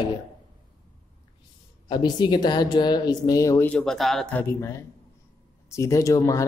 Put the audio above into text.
गया। अब इसी के तहत जो है इसमें वही जो बता रहा था अभी मैं, सीधे जो।